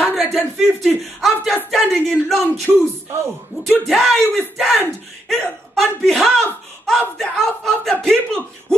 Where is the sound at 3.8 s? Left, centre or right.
Centre.